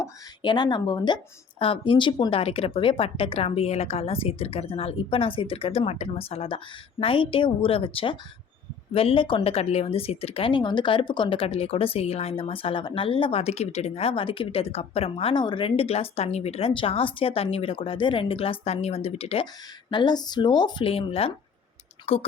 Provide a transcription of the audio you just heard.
ஏன்னா நம்ம வந்து இஞ்சி பூண்டு அரைக்கிறப்பவே பட்டை, கிராம்பு, ஏலக்காயெல்லாம் சேர்த்துருக்கிறதுனால. இப்போ நான் சேர்த்துருக்கிறது மட்டன் மசாலா தான். நைட்டே ஊற வச்ச வெள்ளை கொண்ட கடலையை வந்து சேர்த்துருக்கேன். நீங்கள் வந்து கருப்பு கொண்ட கடலையை கூட செய்யலாம் இந்த மசாலாவை. நல்லா வதக்கி விட்டுடுங்க. வதக்கி விட்டதுக்கப்புறமா நான் ஒரு 2 கிளாஸ் தண்ணி விடுறேன். ஜாஸ்தியாக தண்ணி விடக்கூடாது. 2 கிளாஸ் தண்ணி வந்து விட்டுட்டு நல்லா ஸ்லோ ஃப்ளேமில் குக்.